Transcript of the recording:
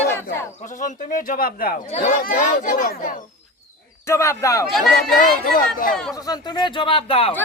প্রশাসন তুমি জবাব দাও, জবাব দাও, প্রশাসন তুমি জবাব দাও।